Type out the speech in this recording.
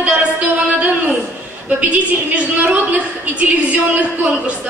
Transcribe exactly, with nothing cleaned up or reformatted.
Ростова-на-Дону, победитель международных и телевизионных конкурсов.